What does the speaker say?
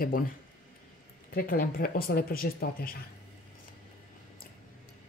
Bun. Cred că o să le prăjesc toate așa.